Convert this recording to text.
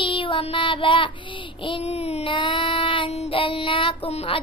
ومأبا. إنا أنزلناكم.